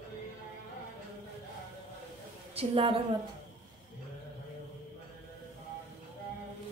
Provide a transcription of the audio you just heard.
चिल्लाना मत।